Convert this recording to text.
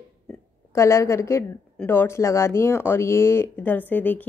Colour करके dots लगा दिए हैं। और ये इधर से देखिए।